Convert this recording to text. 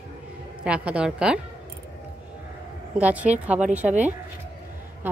রাখা দরকার। গাছের খাবার হিসাবে।